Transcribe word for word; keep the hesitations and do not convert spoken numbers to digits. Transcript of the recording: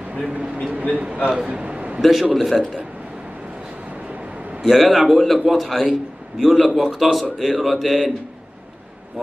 من من من آه ده شغل فتة يا جدع، بقول لك واضحة اهي، بيقول لك واقتصر، اقرا تاني.